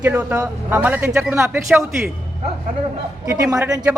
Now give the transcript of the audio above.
केलं होतं. आम्हाला त्यांच्याकडून अपेक्षा होती की ती मराठ्यांच्या.